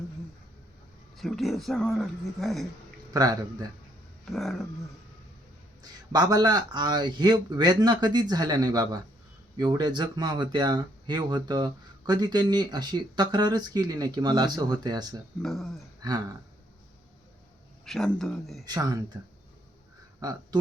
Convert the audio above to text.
शेवटी हे सांगावं लागते काय? प्रारब्ध. प्रारब्ध. बाबाला हे वेदना कधीच झाल्या नाही बाबा. एवढ्या जखमा होत्या, हे होतं, कधी त्यांनी अशी तक्रारच केली नाही की मला असं होतंय असं. बरोबर. हां. शांत होते. शांत.